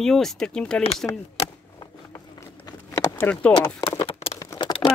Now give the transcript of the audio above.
С таким количеством ртов.